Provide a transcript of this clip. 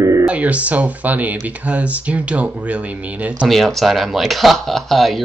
You're so funny, because you don't really mean it. On the outside, I'm like, ha ha ha, you're